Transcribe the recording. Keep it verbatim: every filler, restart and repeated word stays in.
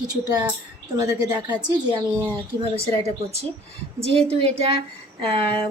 কিছুটা তোমাদেরকে দেখাচ্ছি যে আমি কিভাবে সেলাইটা করছি। যেহেতু এটা।